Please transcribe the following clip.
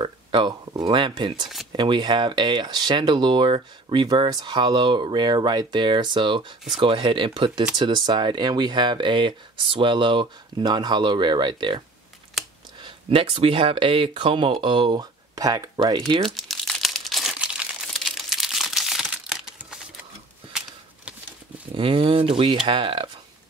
Oh, Lampent. And we have a Chandelure reverse holo rare right there. So let's go ahead and put this to the side. And we have a Swellow non-holo rare right there. Next, we have a Kommo-o pack right here. And we have